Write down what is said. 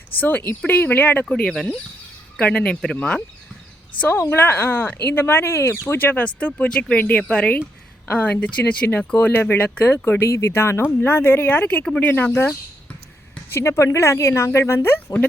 So இப்படி விளையாடக்கூடியவன் கண்ணன் எம்பெருமான். So உங்களா இந்த மாதிரி பூஜை வஸ்து, பூஜைக்கு வேண்டிய பறை, இந்த சின்ன சின்ன கோல விளக்கு, கொடி, விதானம்லாம் வேறு யாரும் கேட்க முடியும்? நாங்கள் சின்ன பெண்களாகிய நாங்கள் வந்து உன்னை.